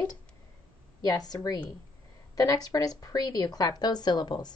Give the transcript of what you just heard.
Yes, re. The next word is preview. Clap those syllables.